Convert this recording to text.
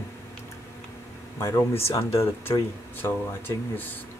My room is under the tree, so I think it's